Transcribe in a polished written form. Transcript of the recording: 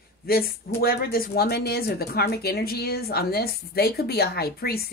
This, whoever this woman is or the karmic energy is on this, they could be a high priestess.